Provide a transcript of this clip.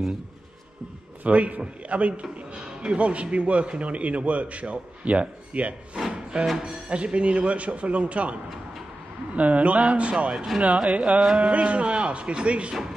I mean, you've obviously been working on it in a workshop. Yeah. Yeah. Has it been in a workshop for a long time? Not outside? No. The reason I ask is these.